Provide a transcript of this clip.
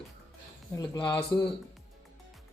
Glass.